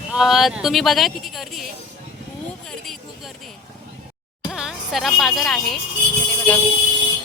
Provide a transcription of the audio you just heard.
तुम्ही बघा किती गर्दी आहे, खूप गर्दी आहे, खूप गर्दी आहे. हा सराफ बाजार आहे. इकडे बघा.